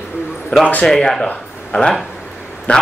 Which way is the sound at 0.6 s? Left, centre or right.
Left.